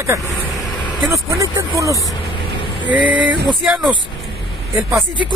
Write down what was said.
Que nos conectan con los océanos, el Pacífico.